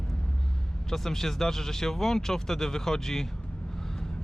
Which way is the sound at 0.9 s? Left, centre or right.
Centre.